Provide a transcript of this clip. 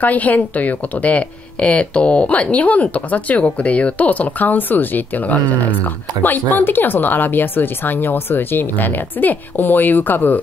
界編ということで、まあ、日本とかさ、中国で言うと、その漢数字っていうのがあるじゃないですか。まあ、一般的にはそのアラビア数字、算用数字みたいなやつで、思い浮かぶ。